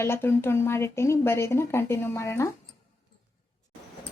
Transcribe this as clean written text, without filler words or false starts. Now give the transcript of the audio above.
ಎಲ್ಲ ತುಂಡು ತುಂಡು ಮಾಡಿಟ್ಟೀನಿ. ಬರೀ ಇದನ್ನು ಕಂಟಿನ್ಯೂ ಮಾಡೋಣ.